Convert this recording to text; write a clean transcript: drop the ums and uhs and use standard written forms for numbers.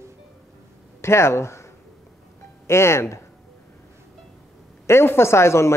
Tell and emphasize on my